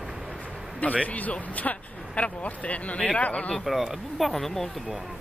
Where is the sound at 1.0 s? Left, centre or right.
Left.